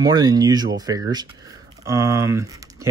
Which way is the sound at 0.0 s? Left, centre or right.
Centre.